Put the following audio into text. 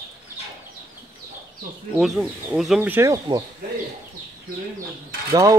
Uzun uzun bir şey yok mu? Daha.